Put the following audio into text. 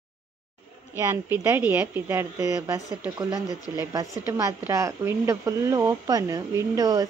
ಯಾನ್ ಪಿದಡಿಯೆ ಪಿದಡ್ದು ಬಸ್ಸುಟು ಕುಲ್ಲೊಂದು ತುಲೆ. ಬಸ್ಸುಟು ಮಾತ್ರ window full open window.